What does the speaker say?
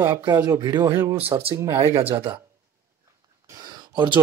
आपका जो वीडियो है वो सर्चिंग में आएगा ज़्यादा। और जो